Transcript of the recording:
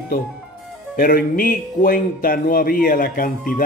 Pero en mi cuenta no había la cantidad.